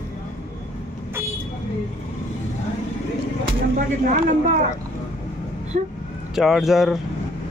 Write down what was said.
लंबा कितना लंबा? Charger.